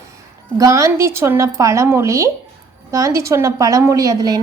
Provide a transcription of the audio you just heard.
காந்தி சொன்ன பழமொழி அதில்.